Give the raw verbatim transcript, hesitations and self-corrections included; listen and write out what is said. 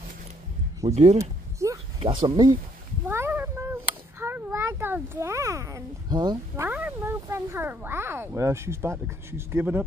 We get her? Yeah. Got some meat. Why are move her leg again? Huh? Why are moving her leg? Well, she's about to, she's giving up.